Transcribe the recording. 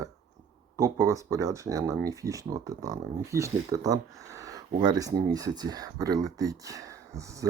Топове спорядження на міфічного титана. Міфічний титан у вересні місяці прилетить з